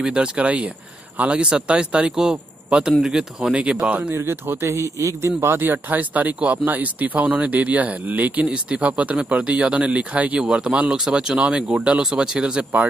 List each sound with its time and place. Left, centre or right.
0.0 s speech: centre
4.1 s a man's voice: right
5.4 s speech: right
8.5 s speech: centre
10.4 s speech: centre